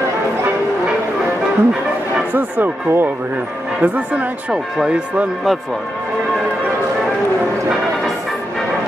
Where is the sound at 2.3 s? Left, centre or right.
Right; by 5.2 s centre.